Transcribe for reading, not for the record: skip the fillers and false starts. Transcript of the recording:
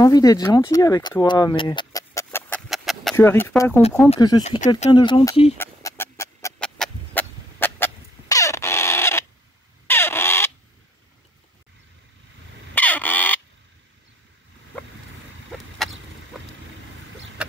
Envie d'être gentil avec toi, mais tu arrives pas à comprendre que je suis quelqu'un de gentil.